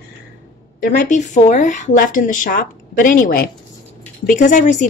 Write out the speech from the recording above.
There might be 4 left in the shop, but anyway, because I received